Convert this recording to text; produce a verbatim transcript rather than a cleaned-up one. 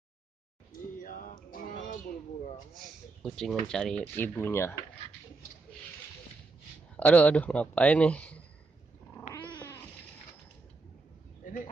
Iya, mana buru-buru amat. Kucing mencari ibunya. Aduh, aduh, ngapain nih? Ini.